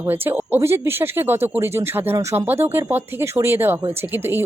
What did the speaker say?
হয়েছে। অভিজিৎ বিশ্বাসকে গত 20 জুন সাধারণ সম্পাদকের পদ থেকে সরিয়ে দেওয়া হয়েছে, কিন্তু এই